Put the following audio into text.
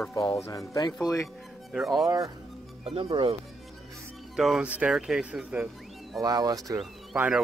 Falls, and thankfully there are a number of stone staircases that allow us to find our